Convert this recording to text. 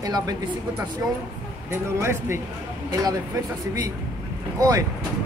En la 25 estación del noroeste, en la Defensa Civil, COE.